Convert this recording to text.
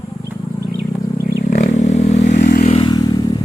(no speech)